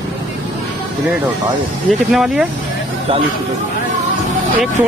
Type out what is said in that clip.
Plate होता है। ये कितने वाली है? 40 रुपये की। एक।